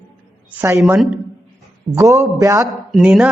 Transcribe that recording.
Simon go back Nina.